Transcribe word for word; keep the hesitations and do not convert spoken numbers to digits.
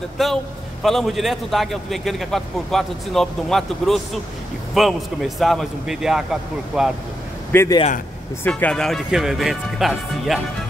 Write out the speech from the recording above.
Então, falamos direto da Águia Automecânica quatro por quatro de Sinop, do Mato Grosso. E vamos começar mais um B D A quatro por quatro. B D A, o seu canal de caminhonetes classe A.